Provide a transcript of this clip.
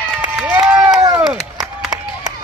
Yeah!